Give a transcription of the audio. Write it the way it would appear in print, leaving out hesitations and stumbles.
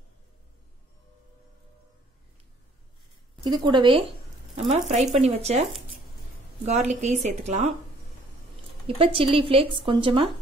இது கூடவே நம்ம ஃப்ரை பண்ணி வச்ச கார்லிக்கையும் சேர்த்துக்கலாம். இப்போ சில்லி ஃப்ளேக்ஸ் கொஞ்சமாக.